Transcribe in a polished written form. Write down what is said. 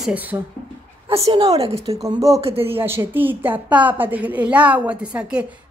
Es eso? Hace una hora que estoy con vos, que te di galletita, papa, el agua, te saqué.